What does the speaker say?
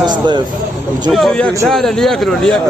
سطيف. يجوا ياكلوا، لا لا، اللي ياكلوا اللي ياكلوا.